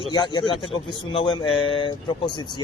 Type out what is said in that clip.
Ja dlatego wysunąłem propozycję.